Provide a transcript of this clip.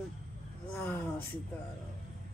Sitaram.